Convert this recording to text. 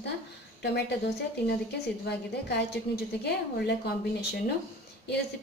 Tomato dosa ತಿನ್ನೋದಕ್ಕೆ ಸಿದ್ಧವಾಗಿದೆ. ಕಾಯಿ ಚಟ್ನಿ ಜೊತೆಗೆ ಒಳ್ಳೆ ಕಾಂಬಿನೇಷನ್ನು. ಈ ರೆಸಿಪಿ.